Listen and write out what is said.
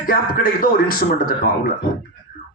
Gap கிடைக்குதோ ஒரு instrument தட்டுவான் உள்ள.